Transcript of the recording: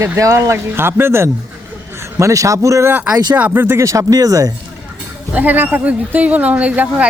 দেওয়ার লাগে। আপনি দেন? মানে সাপুরেরা আইসা আপনার থেকে সাপ নিয়ে যায়? হ্যাঁ, না থাকলে দিতেই না, এই যখন।